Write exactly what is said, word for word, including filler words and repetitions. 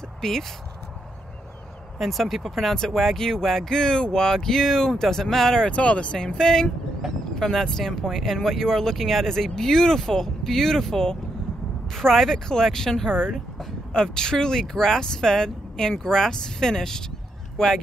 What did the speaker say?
Beef. And some people pronounce it Wagyu, Wagyu, Wagyu, doesn't matter, it's all the same thing from that standpoint. And what you are looking at is a beautiful, beautiful private collection herd of truly grass-fed and grass-finished Wagyu.